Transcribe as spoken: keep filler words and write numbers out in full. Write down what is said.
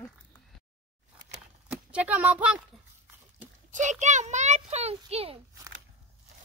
Check out my pumpkin. Check out my pumpkin.